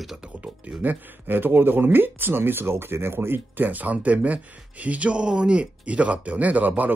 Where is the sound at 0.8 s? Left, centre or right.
Right.